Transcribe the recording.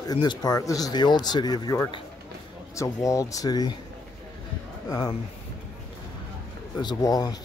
In this part, this is the old city of York. It's a walled city. There's a wall.